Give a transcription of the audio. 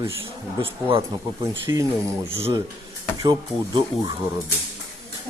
Безплатно по пенсійному з Чопу до Ужгороду.